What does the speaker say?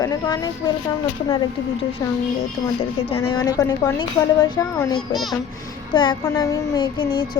অনেক অনেক welcome নতুন আরেকটি ভিডিওর সঙ্গে তোমাদেরকে জানাই অনেক অনেক অনেক ভালোবাসা, অনেক welcome. তো এখন আমি মেয়েকে নিয়ে।